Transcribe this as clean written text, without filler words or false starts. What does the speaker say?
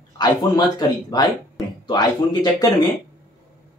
IPhone मत खरीद भाई। तो आईफोन के चक्कर में।